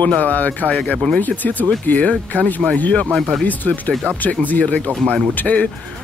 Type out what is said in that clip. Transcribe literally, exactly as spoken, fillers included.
Wunderbare Kayak-App. Und wenn ich jetzt hier zurückgehe, kann ich mal hier meinen Paris-Trip direkt abchecken. Sehe hier direkt auch mein Hotel.